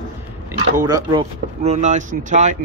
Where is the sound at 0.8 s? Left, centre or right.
Centre.